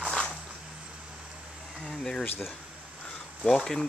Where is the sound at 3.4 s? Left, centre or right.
Centre.